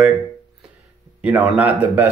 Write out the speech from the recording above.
You know, not the best.